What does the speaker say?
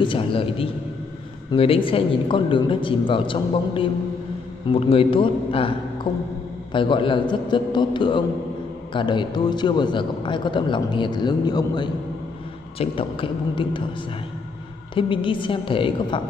Cứ trả lời đi. Người đánh xe nhìn con đường đang chìm vào trong bóng đêm. Một người tốt, à không, phải gọi là rất rất tốt thưa ông. Cả đời tôi chưa bao giờ gặp ai có tấm lòng hiền lương như ông ấy. Chánh tổng khẽ buông tiếng thở dài. Thế mình nghĩ xem thầy ấy có phạm.